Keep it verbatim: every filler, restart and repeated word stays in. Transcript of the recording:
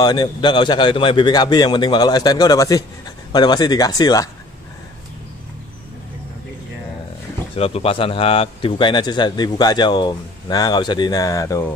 Oh, ini udah nggak usah kalau itu mah B P K B yang penting mah. Kalau S T N K udah pasti udah pasti dikasih lah. Surat pelepasan hak dibukain aja, dibuka aja Om. Nah, nggak usah di, nah tuh.